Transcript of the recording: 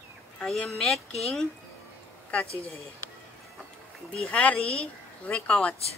I am making का चीज है ये? बिहारी रे कवच।